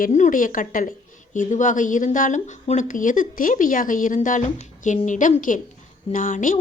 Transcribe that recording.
என்னுடைய கட்டளை. எதுவாக இருந்தாலும், உனக்கு எது தேவையாக இருந்தாலும் என்னிடம் கேள். நானே.